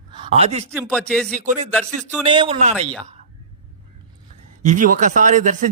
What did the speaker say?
అధిష్ఠింప చేసుకుని దర్శిస్తూనే ఉన్నానయ్యా. ఇది ఒకసారి.